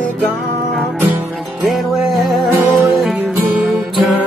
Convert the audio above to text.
Gone, then where will you turn?